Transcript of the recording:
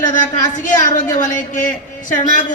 ಖಾಸಗಿ ಆರೋಗ್ಯ ವಲಯಕ್ಕೆ ಶರಣಾಗುವ.